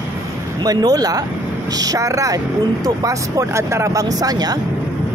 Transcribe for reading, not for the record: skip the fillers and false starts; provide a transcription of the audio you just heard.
Menolak syarat untuk pasport antarbangsanya.